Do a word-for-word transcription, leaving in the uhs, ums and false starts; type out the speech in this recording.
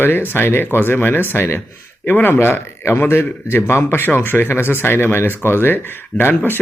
Sine A cos A minus sine A। এবার আমরা আমাদের যে বাম পাশের অংশ, এখানে আছে sine A minus cos A, ডান পাশে।